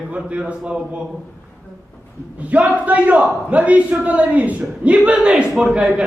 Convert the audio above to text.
Квартира, слава Богу. Як та як? Навіщо та навіщо? Ніби нишпорка яка.